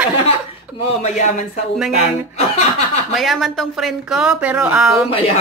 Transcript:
Mo, mayaman sa utang. Mayaman tong friend ko, pero Ikaw, mayaman.